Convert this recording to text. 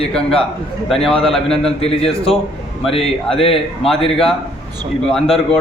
ప్రత్యేకంగా ధన్యవాదాలు, అభినందనలు తెలియజేస్తూ, మరి అదే మాదిరిగా అందరూ కూడా.